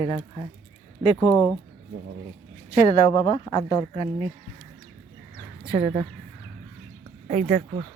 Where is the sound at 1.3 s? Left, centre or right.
Centre.